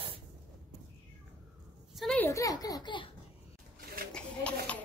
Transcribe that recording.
Sono io, Cleo, Cleo, Cleo.